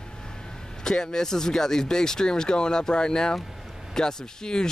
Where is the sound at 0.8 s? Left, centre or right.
Left.